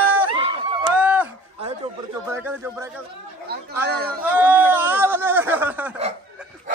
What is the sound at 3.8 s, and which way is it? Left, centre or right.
Speech, right.